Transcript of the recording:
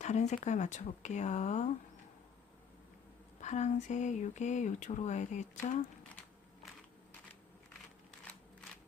다른 색깔 맞춰볼게요. 파랑색 요게 요쪽으로 가야 되겠죠?